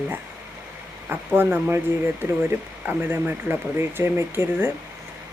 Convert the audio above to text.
അപ്പോൾ നമ്മൾ ജീവിതത്തിൽ ഒരു അമിതമായിട്ടുള്ള പ്രതീക്ഷയും വയ്ക്കരുത്.